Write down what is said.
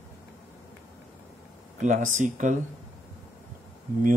Classical.